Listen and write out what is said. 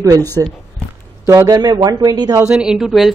12 से। तो अगर मैं 120,000 इंटू 12।